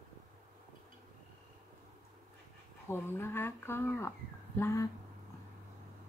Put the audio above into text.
ผมนะคะก็ ลาก